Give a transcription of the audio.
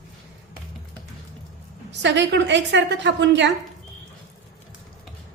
सगळीकडून एकसारखं थापून घ्या.